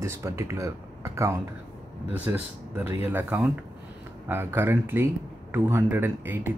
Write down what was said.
This particular account, this is the real account. Currently 280.